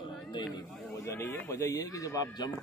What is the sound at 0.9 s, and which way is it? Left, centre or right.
Speech, left.